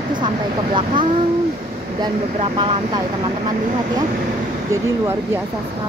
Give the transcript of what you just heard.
Itu sampai ke belakang dan beberapa lantai, teman-teman lihat ya. Jadi luar biasa sekali.